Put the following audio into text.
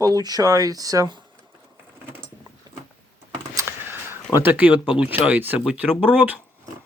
получається. Отакий от получається бутерброд.